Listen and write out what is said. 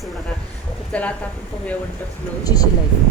नका. तर चला, आता आपण पाहूया वन टक्स ब्लाऊजची शिलाई.